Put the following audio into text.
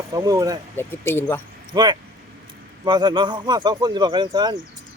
สองมือบ่ได้ อยากกินตีนวะ ไม่ มาสั่นมามาสองคนจะบอกกันจังซั่น